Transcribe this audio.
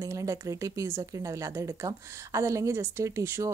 എന്തെങ്കിലും ഡെക്കറേറ്റീവ് പീസൊക്കെ ഉണ്ടാവില്ല, അതെടുക്കാം. അതല്ലെങ്കിൽ ജസ്റ്റ് ടിഷ്യൂ.